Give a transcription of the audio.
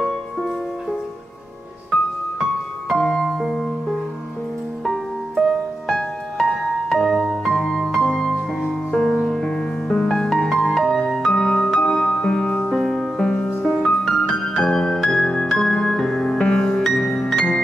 (no speech)